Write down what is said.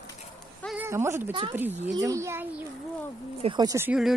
А может быть, и приедем. Ты хочешь Юлию?